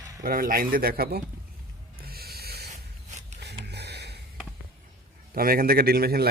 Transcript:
এবার আমি লাইন দিয়ে দেখাবো। তো আমি এখান থেকে ড্রিল মেশিন।